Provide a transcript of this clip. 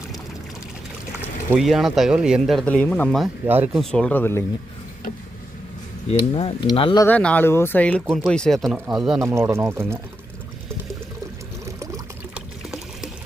பொய்யான தகவல் எந்த இடத்துலையுமே நம்ம யாருக்கும் சொல்கிறது இல்லைங்க. என்ன நல்லதாக 4 விவசாயிகளுக்கு கொண்டு போய் சேர்த்தணும், அதுதான் நம்மளோட நோக்கங்க.